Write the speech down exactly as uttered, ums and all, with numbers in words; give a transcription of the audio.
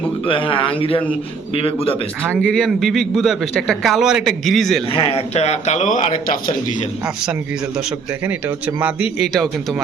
হ্যাঁ, হাঙ্গেরিয়ান বিবেক Budapest. Hungarian বিবিক Budapest, একটা কালো আর একটা গ্রিজেল। হ্যাঁ, একটা কালো আর একটা আফসান গ্রিজেল। আফসান গ্রিজেল। দর্শক দেখেন, এটা হচ্ছে মাদি, এটাও কিন্তু।